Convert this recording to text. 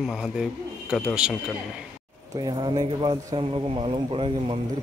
महादेव का दर्शन करने। तो यहाँ आने के बाद से हम लोग को मालूम पड़ा कि मंदिर।